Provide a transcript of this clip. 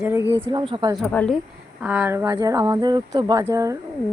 বাজারে গিয়েছিলাম সকাল সকালই। আর বাজার আমাদের তো বাজার।